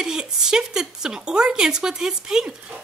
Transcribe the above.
Shifted some organs with his penis.